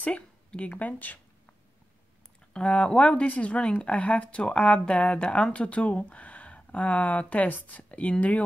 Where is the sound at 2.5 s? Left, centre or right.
Left.